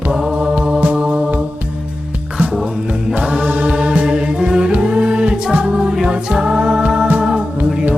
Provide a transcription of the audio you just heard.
가고 없는 날들을 잡으려 잡으려.